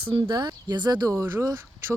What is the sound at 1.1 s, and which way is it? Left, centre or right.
Speech, right.